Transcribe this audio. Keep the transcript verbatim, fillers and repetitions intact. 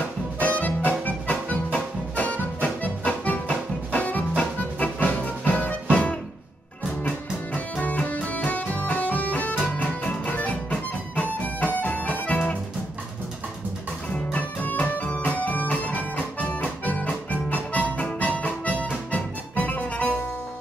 (no speech)